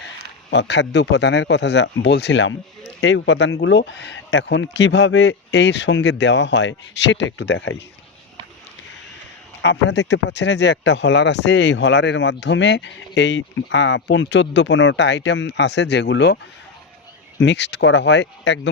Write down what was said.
খাদ্য উপাদানের কথা যা বলছিলাম, এই উপাদানগুলো এখন কিভাবে এর সঙ্গে দেওয়া হয় সেটা একটু দেখাই। আপনারা দেখতে পাচ্ছেন যে একটা হলার আছে, এই হলারের মাধ্যমে এই 14-15টা আইটেম আছে যেগুলো মিক্সড করা হয় একদম।